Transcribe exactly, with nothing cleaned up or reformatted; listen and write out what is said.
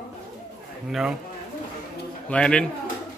No. Landon?